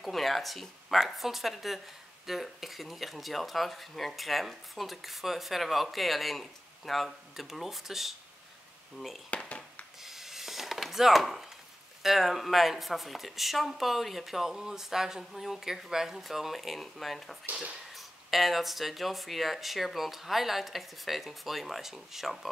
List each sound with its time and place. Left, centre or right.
0.0 s speech: centre
9.3 s speech: left
10.0 s a sound: centre
12.0 s speech: centre